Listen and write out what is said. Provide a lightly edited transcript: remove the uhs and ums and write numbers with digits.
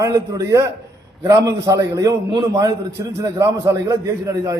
மாநிலத்தினுடைய கிராம சாலைகளையும் 3 மாநிலத்துடைய சின்ன சின்ன கிராம சாலைகளை தேசிய நெடுஞ்சாலை.